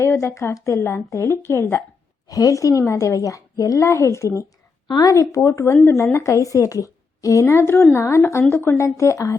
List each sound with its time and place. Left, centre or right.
0.0 s a woman's voice: left
2.2 s speech: left
4.9 s speech: left
5.4 s a woman's voice: left